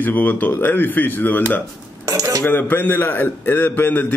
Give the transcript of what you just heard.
Porque todo, es difícil, de verdad. Porque depende del tipo.